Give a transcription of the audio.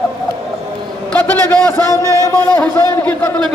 कत्लगाह सामने मौला हुसैन की कत्ल।